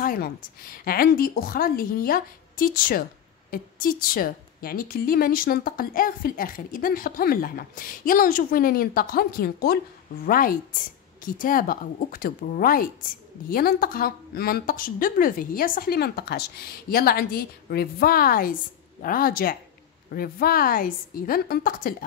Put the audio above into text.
Silent. عندي أخرى اللي هي teacher، ال teacher يعني كلي مانيش ننطق ال R في الآخر، إذا نحطهم من لهنا. يلا نشوف وين ننطقهم. كي نقول write كتابة أو اكتب، write اللي هي ننطقها، ما ننطقش W، هي صح اللي ما ننطقهاش. يلا عندي revise راجع، revise، إذا نطقت ال.